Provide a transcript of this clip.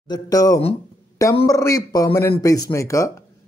The term temporary permanent pacemaker